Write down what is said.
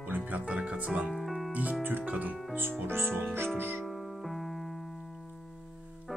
Olimpiyatlara katılan ilk Türk kadın sporcusu olmuştur.